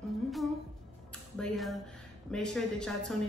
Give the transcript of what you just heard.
But yeah, make sure that y'all tune in.